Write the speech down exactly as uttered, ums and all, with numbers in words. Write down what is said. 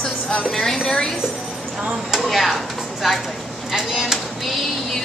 Of Marionberries. Oh. Yeah, exactly. And then we